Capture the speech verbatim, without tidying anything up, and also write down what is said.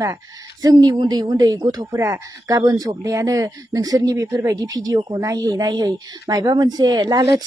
जोंनि उन्दै उन्दै गथ'फोरा गाबोन सबनायानो नोंसोरनि बेफोरबायदि भिडिअखौ नायहै नायहै मायबा मोनसे लालच।